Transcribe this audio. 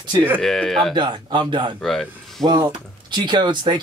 Too. Yeah. I'm done. Right. Well, Cheat Codes, thank